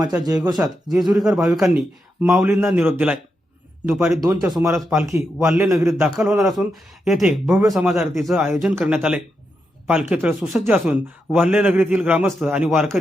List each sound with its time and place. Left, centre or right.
0.0 s speech: centre
0.9 s a man's voice: centre
4.7 s a man's voice: centre